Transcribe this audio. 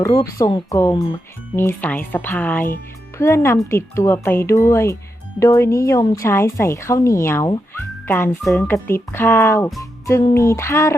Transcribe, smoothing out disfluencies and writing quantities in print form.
รูปทรงกลม มีสายสะพาย เพื่อนำติดตัวไปด้วย โดยนิยมใช้ใส่ข้าวเหนียว การเซิ้งกระติบข้าว จึงมีท่า